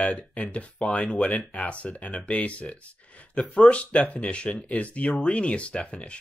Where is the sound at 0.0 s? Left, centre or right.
Left.